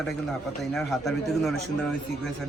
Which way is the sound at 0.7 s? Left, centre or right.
Centre.